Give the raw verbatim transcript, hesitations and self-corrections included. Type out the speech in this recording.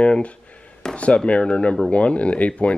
And Submariner number one in eight point.